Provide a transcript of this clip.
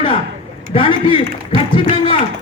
దానికి ఖచ్చితంగా.